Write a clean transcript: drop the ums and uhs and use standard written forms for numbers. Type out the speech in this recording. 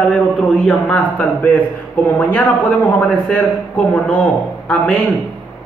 Haber otro día más tal vez. Como mañana podemos amanecer, como no. Amén.